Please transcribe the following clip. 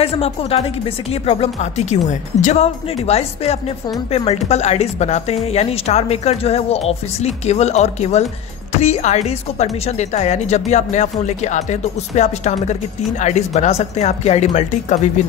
हम आपको बता दें कि बेसिकली ये प्रॉब्लम आती क्यों है। जब आप अपने डिवाइस पे, अपने फ़ोन पे मल्टीपल आईडीज़ बनाते हैं, यानी स्टार मेकर जो है वो ऑफिशियली केवल और केवल 3 आईडीज़ को परमिशन देता है। यानी जब भी आप नया फ़ोन लेके आते हैं तो उस पर आप स्टार मेकर की 3 आईडीज़ बना सकते हैं। आपकी आईडी मल्टी कभी भी।